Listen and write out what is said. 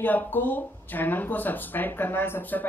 आपको चैनल को सब्सक्राइब करना है सबसे पहले।